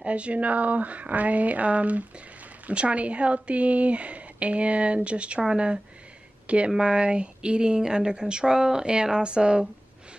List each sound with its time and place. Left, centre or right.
0.0 s a woman's voice: right